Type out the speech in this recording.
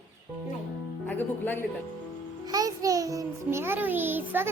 नाही. अगं, भूक लागली तर. हाय फ्रेंड्स, मी आरोही, स्वागत.